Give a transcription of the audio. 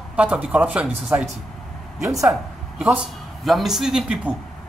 Part of the corruption in the society. You understand? Because you are misleading people.